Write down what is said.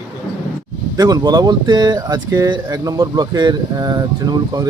দেখুন, বলা বলতে আজকে ১ নম্বর ব্লকের তৃণমূল কংগ্রেস।